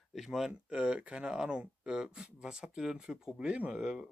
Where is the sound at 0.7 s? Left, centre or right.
Right.